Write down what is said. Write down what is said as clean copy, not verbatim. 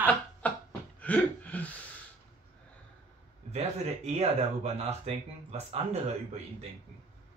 Wer würde eher darüber nachdenken, was andere über ihn denken?